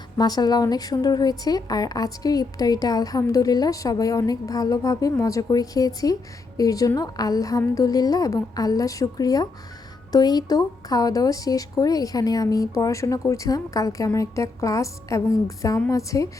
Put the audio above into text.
মাশাআল্লাহ অনেক সুন্দর হয়েছে। আর আজকের ইফতারিটা আলহামদুলিল্লাহ সবাই অনেক ভালোভাবে মজা করে খেয়েছি, এর জন্য আলহামদুলিল্লাহ এবং আল্লাহ শুক্রিয়া। তো এই তো খাওয়া দাওয়া শেষ করে এখানে আমি পড়াশোনা করছিলাম। কালকে আমার একটা ক্লাস এবং এক্সাম আছে।